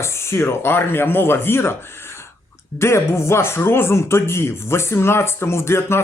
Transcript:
Щиро, армія, мова, віра. Де був ваш розум тоді, в 18-му, в 19